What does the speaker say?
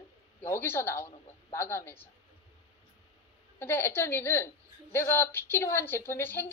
여기서 나오는 거예요. 마감에서. 근데 애터미는 내가 필요한 제품이